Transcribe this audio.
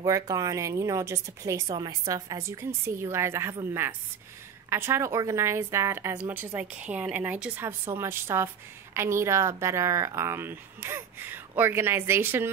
Work on and, you know, just to place all my stuff. As you can see, you guys, I have a mess. I try to organize that as much as I can, and I just have so much stuff. I need a better organization.